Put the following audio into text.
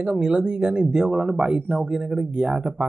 එක මිලදී ගනිද්දී ඔයගොල්ලන්ට buy it now කියන එකට ගියාට.